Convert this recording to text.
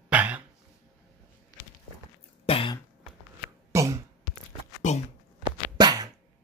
Bam. Bam. Boom. Boom. Bam.